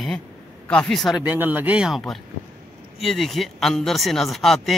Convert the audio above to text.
हैं, काफ़ी सारे बैंगन लगे हैं यहाँ पर। ये देखिए अंदर से नजर आते हैं।